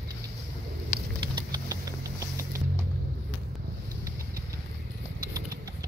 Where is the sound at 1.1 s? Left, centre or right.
Centre.